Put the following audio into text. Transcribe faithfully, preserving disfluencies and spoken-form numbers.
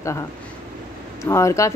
कहा। और काफ़ी।